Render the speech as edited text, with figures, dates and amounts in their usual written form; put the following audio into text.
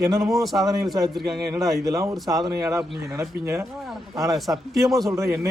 என்னென்னமோ சாதனைகள் சாதிச்சிருக்காங்க. என்னடா இதெல்லாம் ஒரு சாதனையாடா அப்படின்னு நீங்கள் நினைப்பீங்க. ஆனால் சத்தியமாக சொல்கிறேன், என்ன.